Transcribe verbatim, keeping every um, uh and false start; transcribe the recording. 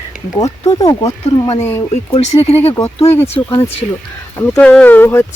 গর্ত তো গর্ত মানে ওই কলসি রেখে রেখে গর্ত হয়ে গেছে, ওখানে ছিল। আমি তো হচ্ছে।